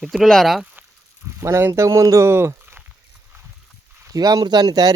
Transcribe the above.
మిత్రులారా, మనం ఇంతకుముందు జీవామృతాన్ని తయారు.